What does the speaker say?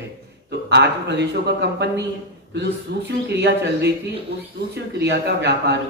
तो 8 प्रदेशों का कंपन नहीं है, तो जो सूक्ष्म क्रिया चल रही थी उस सूक्ष्म क्रिया का व्यापार।